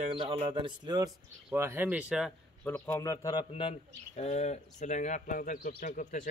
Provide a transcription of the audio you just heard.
Allah'dan istiyoruz ve hemişe bu qavmlar tarafından sizlarning haqlaringizdan ko'pdan ko'p.